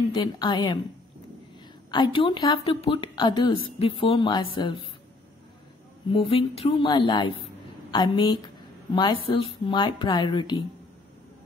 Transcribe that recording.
Than I am. I don't have to put others before myself. Moving through my life, I make myself my priority.